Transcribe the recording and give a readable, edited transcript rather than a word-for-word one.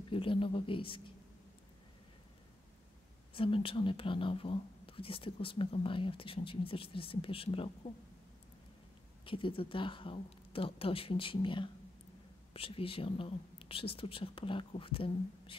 Julian Nowowiejski. Zamęczony planowo 28 maja w 1941 roku, kiedy do Dachau, do Oświęcimia przywieziono 303 Polaków, w tym